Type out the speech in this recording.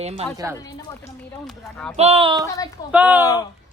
ఏం పనికిరాదు. నేను పోతున్నా, మీరే ఉంటారు. పో పో.